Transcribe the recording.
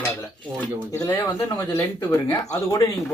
அதில். Okay okay. இதுலயே வந்து இன்னும் கொஞ்சம் லென்த் வருங்க. அது கூட நீங்கள்.